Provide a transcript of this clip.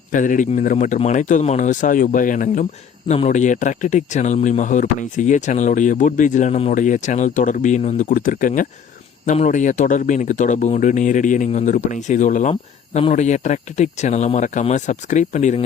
கதிரடி மிந்திரம் மற்றும் அனைத்து விதமான விவசாய உபகரணங்களும் நம்மளுடைய Tractor Tech channel மூலியமாக விற்பனை செய்ய சேனலுடைய போர்ட் பேஜில் நம்மளுடைய சேனல் தொடர்பு எண் வந்து கொடுத்துருக்கேங்க. நம்மளுடைய தொடர்பு எனக்கு தொடர்பு கொண்டு நேரடியாக நீங்கள் வந்து விற்பனை செய்து கொள்ளலாம். நம்மளுடைய டிராக்டர்டெக் சேனலை மறக்காமல் சப்ஸ்கிரைப் பண்ணிடுங்க.